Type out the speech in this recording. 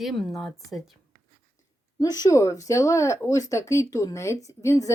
17. Ну що, взяла ось такий тунець, він.